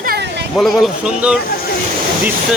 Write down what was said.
বলো বলো। সুন্দর দৃশ্য।